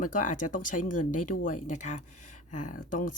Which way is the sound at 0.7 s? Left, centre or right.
Left.